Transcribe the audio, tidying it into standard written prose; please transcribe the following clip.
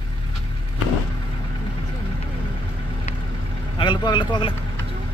Agla to, agla to, agla.